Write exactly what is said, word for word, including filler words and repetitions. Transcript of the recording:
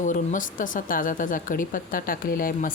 वरून मस्त असा ताजा ताजा कढीपत्ता टाकलेला आहे. मस्त.